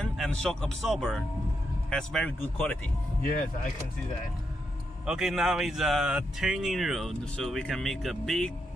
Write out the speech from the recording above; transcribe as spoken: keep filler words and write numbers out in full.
And shock absorber has very good quality. Yes, I can see that. Okay, now is a turning road, so we can make a big.